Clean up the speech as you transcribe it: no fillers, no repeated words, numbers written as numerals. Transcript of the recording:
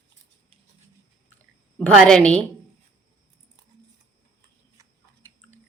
ഭരണി.